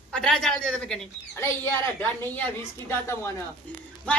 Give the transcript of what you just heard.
18,000 દે તમે ગણી. અરે યાર, 18 નહીં યાર, 20 કીધા તમને. મારે.